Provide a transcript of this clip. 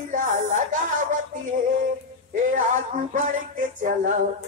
ला लगावत हे, ए आगू बढ़ के चला।